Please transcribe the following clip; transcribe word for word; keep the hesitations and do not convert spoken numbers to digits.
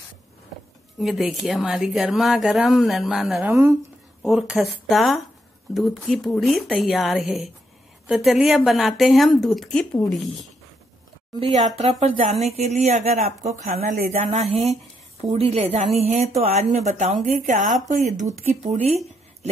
ये देखिए हमारी गर्मा गर्म नरमा नरम और खस्ता दूध की पूड़ी तैयार है। तो चलिए अब बनाते हैं हम दूध की पूड़ी। लंबी यात्रा पर जाने के लिए अगर आपको खाना ले जाना है, पूड़ी ले जानी है, तो आज मैं बताऊंगी कि आप ये दूध की पूड़ी।